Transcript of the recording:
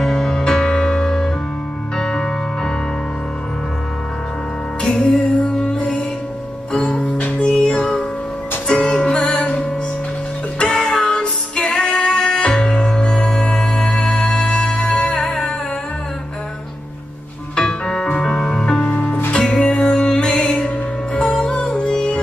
Give me all your demons, but they don't scare me now. Give me all your